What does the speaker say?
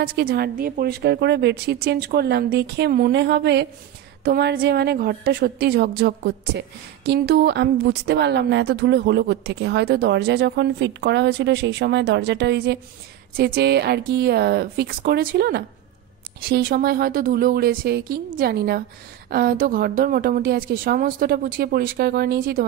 আজকে ঝাঁট দিয়ে পরিষ্কার করে বেডশিট চেঞ্জ করলাম, দেখে মনে হবে তোমার যে মানে ঘরটা সত্যি ঝকঝক করছে, কিন্তু আমি বুঝতে পারলাম না এত ধুলো হলো কোত্থেকে। হয়তো দরজা যখন ফিট করা হয়েছিল সেই সময় দরজাটা ওই যে চেঁচে আর কি ফিক্স করেছিল না, সেই সময় হয়তো ধুলো উড়েছে কি জানি না। তো ঘরদোর মোটামুটি আজকে সমস্তটা পুছিয়ে পরিষ্কার করে নিয়েছি।